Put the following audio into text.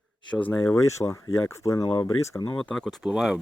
Що з неї вийшло, як вплинула обрізка, ну отак от впливає.